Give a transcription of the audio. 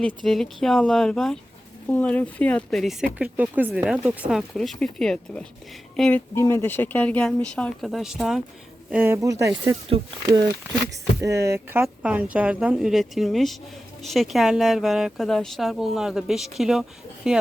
Litrelik yağlar var. Bunların fiyatları ise 49 lira 90 kuruş bir fiyatı var. Evet, Bime'de şeker gelmiş arkadaşlar. Burada ise Türk kat pancardan üretilmiş şekerler var arkadaşlar. Bunlar da 5 kilo. Fiyat.